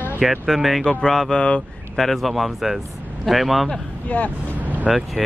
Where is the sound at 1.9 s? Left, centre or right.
Centre.